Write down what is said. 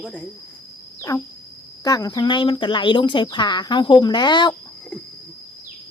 ก็ได้ เอา กั้งทางในมันก็ไหลลงใส่ผ้าเฮาห่มแล้ว